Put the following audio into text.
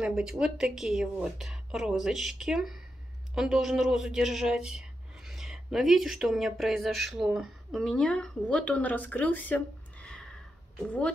Быть вот такие вот розочки. Он должен розу держать. Но видите, что у меня произошло? У меня вот он раскрылся. Вот.